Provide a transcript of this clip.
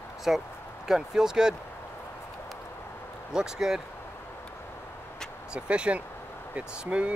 So, gun feels good, looks good, it's efficient, it's smooth.